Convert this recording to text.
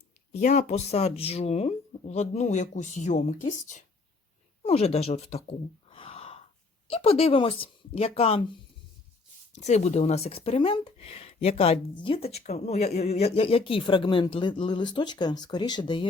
я посаджу в одну якусь йомкість, може, навіть от в таку. І подивимось, яка це буде у нас експеримент, яка діточка, ну, який фрагмент листочка скоріше дає.